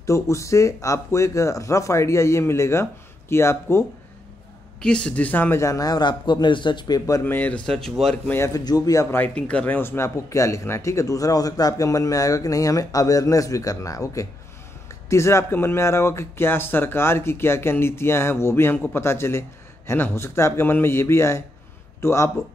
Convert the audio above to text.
तो उससे आपको एक रफ आइडिया ये मिलेगा कि आपको किस दिशा में जाना है और आपको अपने रिसर्च पेपर में, रिसर्च वर्क में या फिर जो भी आप राइटिंग कर रहे हैं उसमें आपको क्या लिखना है, ठीक है। दूसरा हो सकता है आपके मन में आएगा कि नहीं, हमें अवेयरनेस भी करना है, ओके। तीसरा आपके मन में आ रहा होगा कि क्या सरकार की क्या क्या नीतियाँ हैं वो भी हमको पता चले, है ना। हो सकता है आपके मन में ये भी आए, तो आप